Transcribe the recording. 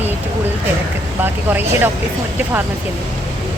ഏറ്റവും കൂടുതൽ തിരക്ക്. ബാക്കി കുറേ ഡോക്ടേഴ്സും ഒറ്റ ഫാർമസിയല്ലേ.